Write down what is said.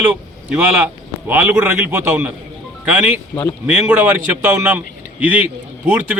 ఇవాళ వాళ్ళు కూడా రగిలిపోతా ఉన్నారు. కానీ మేము కూడా వారికి చెప్తా ఉన్నాం, ఇది పూర్తి.